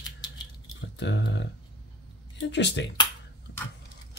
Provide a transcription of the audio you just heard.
But interesting.